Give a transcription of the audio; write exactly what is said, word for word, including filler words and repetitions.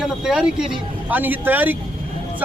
तयारी केली आणि ही तयारी.